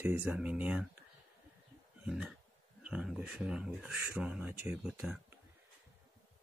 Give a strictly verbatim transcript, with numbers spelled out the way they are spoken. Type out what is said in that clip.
Заминиян. Ина рангошу ранги хушрӯан, аҷоиботан.